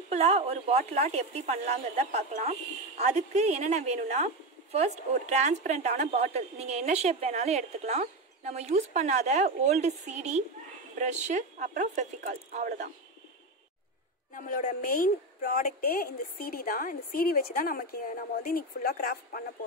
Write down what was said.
சிம்பிளாக ஒரு பாட்டில் ஆர்ட் எப்படி பண்ணலாங்கிறத பார்க்கலாம். அதுக்கு என்னென்ன வேணும்னா, ஃபர்ஸ்ட் ஒரு டிரான்ஸ்பரண்ட்டான பாட்டில், நீங்கள் என்ன ஷேப் வேணாலும் எடுத்துக்கலாம். நம்ம யூஸ் பண்ணாத old CD, brush, அப்புறம் ஃபெவிகால், அவ்வளோதான். நம்மளோட மெயின் ப்ராடக்டே இந்த சிடி தான். இந்த சிடி வச்சு தான் நம்ம வந்து இன்றைக்கி ஃபுல்லாக கிராஃப்ட் பண்ண போகிறோம்.